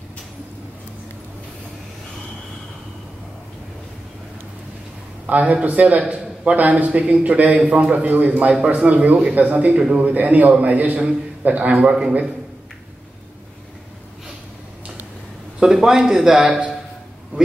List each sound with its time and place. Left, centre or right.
5.2 s a man's voice: right
15.6 s a man's voice: centre